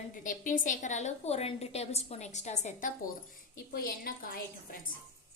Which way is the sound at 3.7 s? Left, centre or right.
Left.